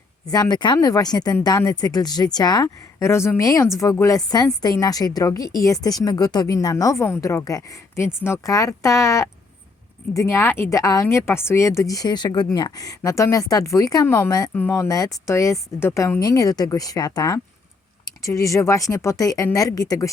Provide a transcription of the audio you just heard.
Zamykamy właśnie ten dany cykl życia, rozumiejąc w ogóle sens tej naszej drogi i jesteśmy gotowi na nową drogę. Więc no karta dnia idealnie pasuje do dzisiejszego dnia. Natomiast ta dwójka monet to jest dopełnienie do tego świata, czyli że właśnie po tej energii tego